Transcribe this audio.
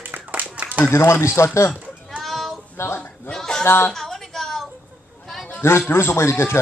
Dude, you don't want to be stuck there? No. No. What? No. No. I want to go. There is a way to get you.